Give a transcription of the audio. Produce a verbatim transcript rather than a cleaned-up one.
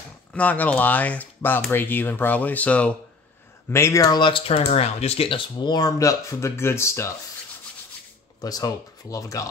I'm not gonna lie, about break even probably. So maybe our luck's turning around, just getting us warmed up for the good stuff. Let's hope, for the love of God.